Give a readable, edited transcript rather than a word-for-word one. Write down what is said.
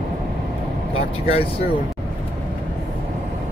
Talk to you guys soon.